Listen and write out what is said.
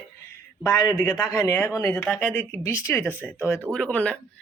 বাইরের দিকে তাকাই নি, এখন এই যে তাকাই দেখি বৃষ্টি হইতেছে। তো ওই রকম না।